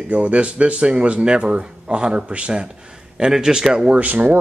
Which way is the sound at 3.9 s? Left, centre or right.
Right.